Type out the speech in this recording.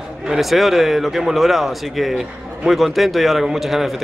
Merecedores de lo que hemos logrado, así que muy contento y ahora con muchas ganas de festejar.